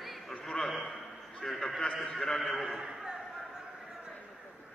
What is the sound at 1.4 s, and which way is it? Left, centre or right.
A man's voice, centre.